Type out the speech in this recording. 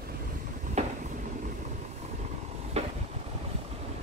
(no speech)